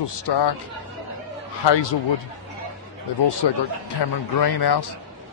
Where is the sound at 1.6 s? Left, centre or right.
Left.